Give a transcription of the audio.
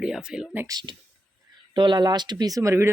50లో. Next డోలా last పీసు. మరి video.